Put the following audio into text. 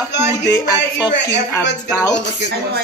Who they are talking about.